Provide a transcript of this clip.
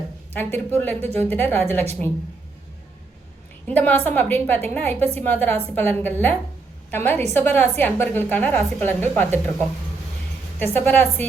நான் திருப்பூர்லேருந்து ஜோதிடர் ராஜலக்ஷ்மி. இந்த மாதம் அப்படின்னு பார்த்தீங்கன்னா ஐப்பசி மாத ராசி பலன்களில் நம்ம ரிஷபராசி அன்பர்களுக்கான ராசி பலன்கள் பார்த்துட்ருக்கோம். ரிஷபராசி